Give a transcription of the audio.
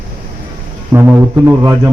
ನಮ್ಮ ಉತ್ತನೂರು ರಾಜ.